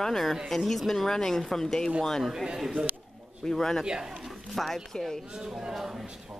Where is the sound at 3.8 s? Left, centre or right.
Right.